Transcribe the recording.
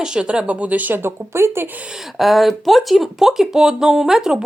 Що треба буде ще докупити. Потім, поки по 1 метру.